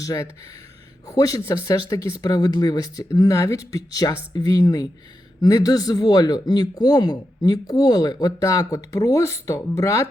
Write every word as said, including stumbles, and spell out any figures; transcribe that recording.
Хочеться все ж таки справедливості, навіть під час війни. Не дозволю нікому ніколи отак от просто брати.